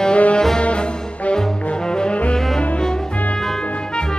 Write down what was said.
(no speech)